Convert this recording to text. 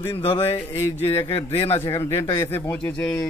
দিন ধরে এই যে একটা ড্রেন আছে, এখানে ড্রেনটা এসে পৌঁছেছে।